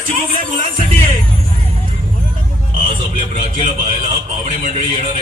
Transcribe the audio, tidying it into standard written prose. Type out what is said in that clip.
चिमुकल्या मुलांसाठी आहे. आज आपल्या प्राचीला पाहायला पाहुणे मंडळी येणार.